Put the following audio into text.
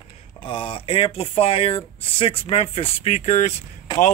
amplifier, 6 Memphis speakers, all